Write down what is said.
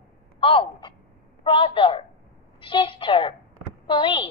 Aunt, brother, sister, please.